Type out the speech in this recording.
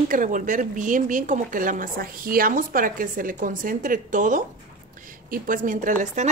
Que revolver bien, bien, como que la masajeamos para que se le concentre todo. Y pues mientras la están